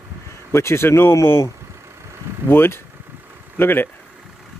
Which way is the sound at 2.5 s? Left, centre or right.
Left.